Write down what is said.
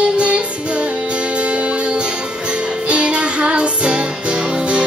In this world, in a house of gold.